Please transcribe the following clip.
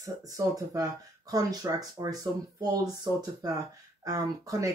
sort of a contracts or some false sort of a connection.